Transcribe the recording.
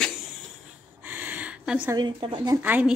Ano sabi ni Taba niyan? I miss.